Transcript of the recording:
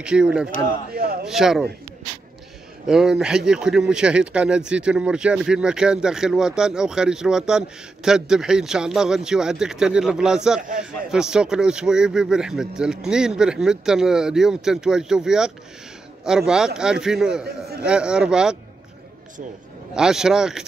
ولا بحال شارولي. نحيي كل مشاهد قناة زيتون مرجان في المكان داخل الوطن أو خارج الوطن. تذبحي إن شاء الله غنمشيو عندك ثاني للبلاصة في السوق الأسبوعي ببن حمد، الاثنين بن حمد. اليوم تنتواجدوا فيها 4 2004 10.